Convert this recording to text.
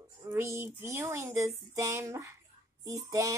Reviewing these damn.